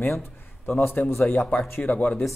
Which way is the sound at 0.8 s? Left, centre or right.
Left.